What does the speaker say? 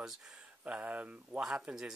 Because what happens is